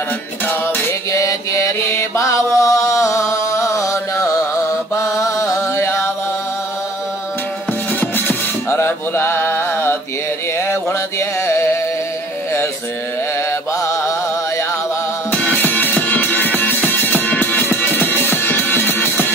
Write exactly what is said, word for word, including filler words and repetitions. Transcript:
अनंत वेगे तेरी बावन बायाला अरे बोला तेरे गुण देश बायाला।